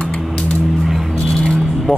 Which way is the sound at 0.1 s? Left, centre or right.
Centre.